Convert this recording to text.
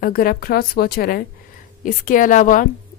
अगर आप cross watcher हैं। इसके अलावा।